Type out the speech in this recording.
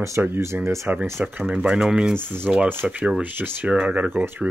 To start using this, having stuff come in. By no means, there's a lot of stuff here was just here. I got to go through.